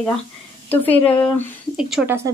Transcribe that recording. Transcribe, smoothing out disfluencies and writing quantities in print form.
तो फिर एक छोटा सा।